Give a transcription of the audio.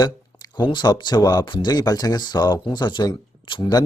공사업체와 분쟁이 발생해서 공사 중단.